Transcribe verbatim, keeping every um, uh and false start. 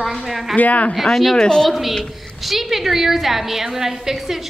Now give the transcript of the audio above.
Wrong way on Haxton. And Yeah, I noticed. she told me. She pinned her ears at me, and when I fixed it,